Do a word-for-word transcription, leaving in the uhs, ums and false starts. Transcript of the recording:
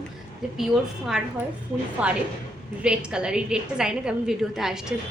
যে pure fur হয়, ফুল ফারে red colour. এই রেডটা জানি না কেমন ভিডিওতে আসছে।